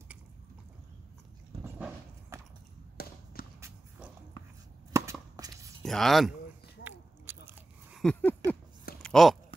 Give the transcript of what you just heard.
Yan. Oh.